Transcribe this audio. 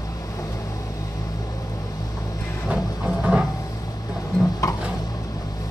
(no speech)